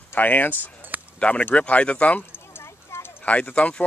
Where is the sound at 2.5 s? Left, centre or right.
Left.